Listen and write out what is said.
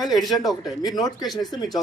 Agenda ఒకటే. మీరు notification ఇస్తే మేము.